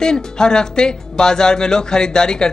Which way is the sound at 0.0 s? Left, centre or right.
Centre.